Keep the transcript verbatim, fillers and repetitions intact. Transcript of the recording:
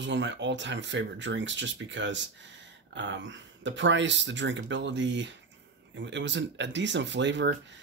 One of my all-time favorite drinks just because um, the price, the drinkability, it, it was an, a decent flavor.